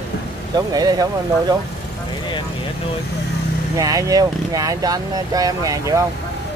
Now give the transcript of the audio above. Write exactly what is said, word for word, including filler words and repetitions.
Xuống nghỉ đi, xuống anh nuôi xuống. Nghỉ đi anh, nghỉ anh nuôi. Ngày nhiêu? Ngày cho anh cho em ngàn chịu không?